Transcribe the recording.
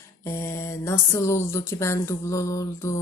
Nasıl oldu ki ben dublör oldum?